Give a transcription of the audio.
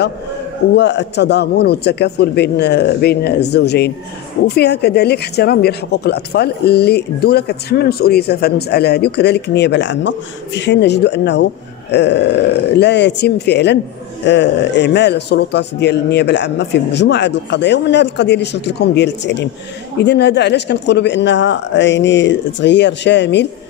والتضامن والتكافل بين الزوجين، وفيها كذلك احترام ديال حقوق الأطفال اللي الدولة كتحمل مسؤوليتها في هذه المسألة هذه، وكذلك النيابة العامة، في حين نجد انه لا يتم فعلا أعمال السلطات ديال النيابة العامة في مجموعة القضايا، ومن هذه القضية اللي شرت لكم ديال التعليم. إذا هذا علاش كنقولوا بأنها يعني تغيير شامل.